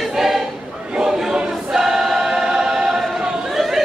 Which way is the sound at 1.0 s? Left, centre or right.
Centre.